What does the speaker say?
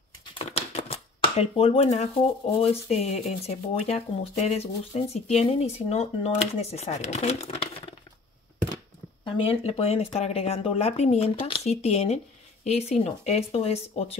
El polvo en ajo o en cebolla, como ustedes gusten, si tienen, y si no, no es necesario, ¿ok? También le pueden estar agregando la pimienta si tienen, y si no, esto es opcional.